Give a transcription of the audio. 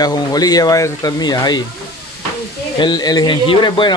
Ajonjolí lleva esas mías ahí. El jengibre es bueno.